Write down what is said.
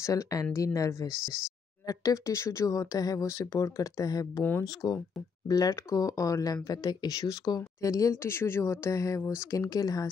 And the nervous. Connective tissue जो होता है वो सपोर्ट करता है बोन्स को, ब्लड को और लिम्फेटिक इश्यूज़ को। एपिथेलियल टिश्यू जो होता है वो स्किन के लिहाज।